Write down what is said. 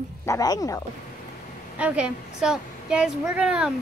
Bye-bye, no. Okay, so guys, we're gonna.